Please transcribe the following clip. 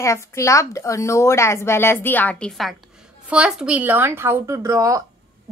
I have clubbed a node as well as the artifact. First, we learned how to draw